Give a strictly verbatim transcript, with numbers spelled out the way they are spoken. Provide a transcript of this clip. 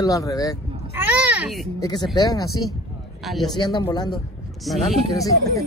Al revés. Ah. Es que se pegan así. Y así andan volando. Nadando, quiero decir.